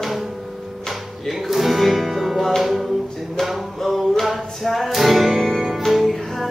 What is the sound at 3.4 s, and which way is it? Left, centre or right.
Music, centre.